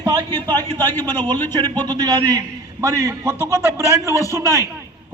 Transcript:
తాగి తాగి తాగి మన ఒళ్ళు చెడిపోతుంది. కానీ మరి కొత్త కొత్త బ్రాండ్లు వస్తున్నాయి.